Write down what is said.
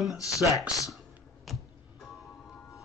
Sex.